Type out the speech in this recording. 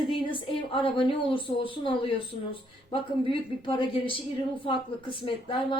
İstediğiniz ev, araba ne olursa olsun alıyorsunuz. Bakın büyük bir para girişi, irili ufaklı kısmetler var.